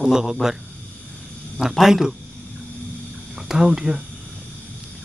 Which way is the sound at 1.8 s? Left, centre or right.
Centre.